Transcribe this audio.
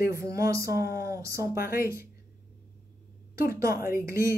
Dévouement sans pareil. Tout le temps à l'église.